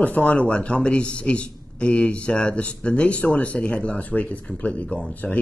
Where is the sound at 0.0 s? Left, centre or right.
Left.